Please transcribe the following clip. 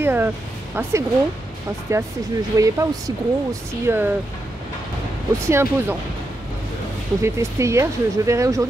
Assez gros. Enfin, c'était assez, je ne voyais pas aussi gros, aussi imposant. Donc j'ai testé hier, je verrai aujourd'hui.